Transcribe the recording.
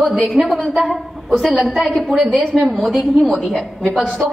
देखने को मिलता है उसे लगता है कि पूरे देश में मोदी ही मोदी है, विपक्ष तो।